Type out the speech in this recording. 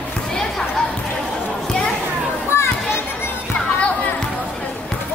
别卡了！别卡！哇，这个。